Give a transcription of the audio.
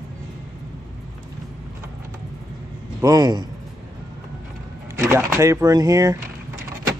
Boom. We got paper in here.